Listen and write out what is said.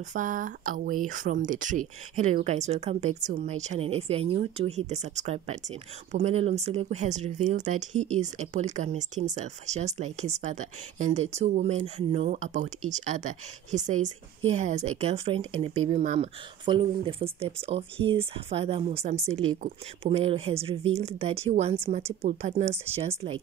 Far away from the tree. Hello you guys, welcome back to my channel. If you are new, do hit the subscribe button. Mpumelelo Mseleku has revealed that he is a polygamist himself, just like his father, and the two women know about each other. He says he has a girlfriend and a baby mama, following the footsteps of his father Musa Mseleku. Mpumelelo has revealed that he wants multiple partners just like